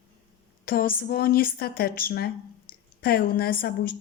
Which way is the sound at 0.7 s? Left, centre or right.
Left.